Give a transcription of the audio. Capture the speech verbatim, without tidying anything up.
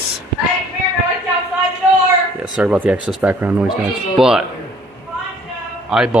Hey, come here, I outside the door. Yeah, sorry about the excess background noise, guys, but I bought.